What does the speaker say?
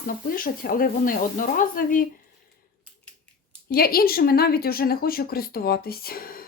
Пишуть, але вони одноразові. Я іншими навіть вже не хочу користуватись.